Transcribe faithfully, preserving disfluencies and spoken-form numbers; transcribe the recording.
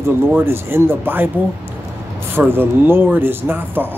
The Lord is in the Bible, for the Lord is not the